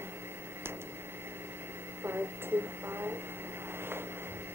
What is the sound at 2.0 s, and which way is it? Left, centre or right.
Speech, right.